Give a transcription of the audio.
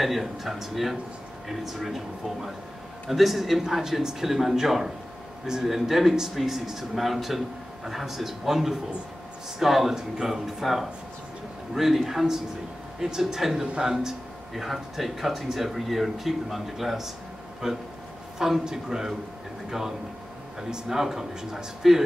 Kenya and Tanzania in its original format. And this is Impatiens Kilimanjari. This is an endemic species to the mountain and has this wonderful scarlet and gold flower. Really handsome thing. It's a tender plant. You have to take cuttings every year and keep them under glass, but fun to grow in the garden, at least in our conditions. I fear